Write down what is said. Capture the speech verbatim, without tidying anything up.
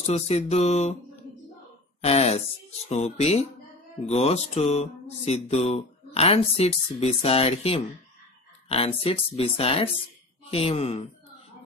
To Siddhu. Yes, Snoopy goes to Siddhu and sits beside him. And sits besides him.